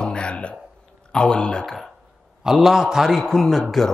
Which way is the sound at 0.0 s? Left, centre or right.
Centre.